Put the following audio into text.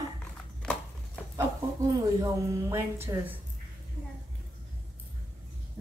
Bóc phốt của người hùng Mantis.